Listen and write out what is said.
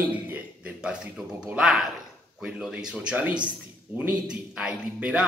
Del Partito Popolare, quello dei socialisti, uniti ai liberali.